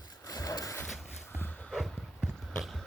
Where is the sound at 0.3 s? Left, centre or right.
Left.